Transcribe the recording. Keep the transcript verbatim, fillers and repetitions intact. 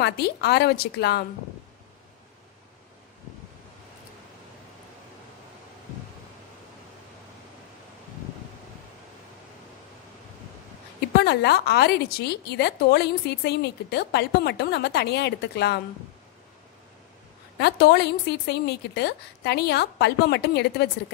மாற்றி ஆற வச்சுக்கலாம். இப்போ நல்லா ஆறிடுச்சு. இதை தோலையும் சீட்ஸையும் நீக்கிட்டு பல்ப்பை மட்டும் நம்ம தனியாக எடுத்துக்கலாம். நான் தோலையும் சீட்ஸையும் நீக்கிட்டு தனியாக பல்ப்பை மட்டும் எடுத்து வச்சிருக்கேன்.